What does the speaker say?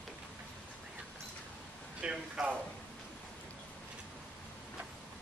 Tim Collins.